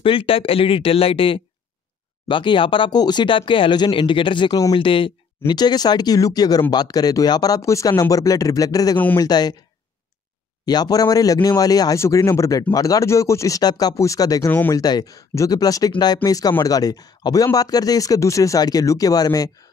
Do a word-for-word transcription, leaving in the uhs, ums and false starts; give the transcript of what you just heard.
Split type L E D tail light है। बाकी यहाँ पर आपको उसी टाइप के हेलोजन इंडिकेटर देखने को मिलते हैं। नीचे के साइड की लुक की अगर हम बात करें तो यहाँ पर आपको इसका number plate reflector देखने को मिलता है। यहाँ पर हमारे लगने वाले high security number plate mudguard जो है कुछ इस टाइप का आपको इसका देखने को मिलता है, जो कि प्लास्टिक टाइप में इसका मडगार्ड है। अभी हम बात करते हैं इसके दूसरे साइड के लुक के बारे में।